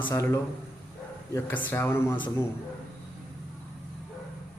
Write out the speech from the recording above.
మాసాలలో ఈ యొక్క శ్రావణ మాసము.